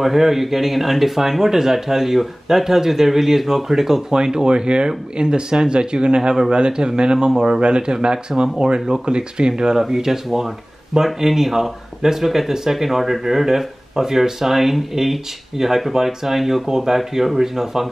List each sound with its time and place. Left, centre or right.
0.0 s speech: centre